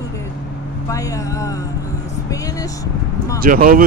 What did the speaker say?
By a Spanish monk. Jehovah's.